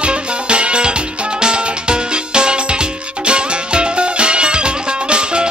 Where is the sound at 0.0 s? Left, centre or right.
Right.